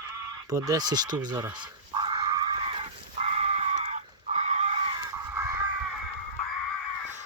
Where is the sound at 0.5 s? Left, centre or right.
Centre.